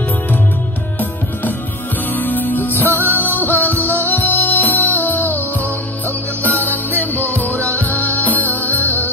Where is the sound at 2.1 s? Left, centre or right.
Left.